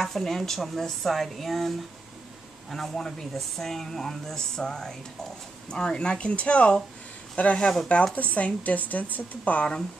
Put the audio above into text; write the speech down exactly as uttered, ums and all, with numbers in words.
Half an inch on this side in, and I want to be the same on this side. All right, and I can tell that I have about the same distance at the bottom.